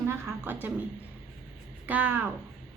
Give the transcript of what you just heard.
นะคะก็จะมี 9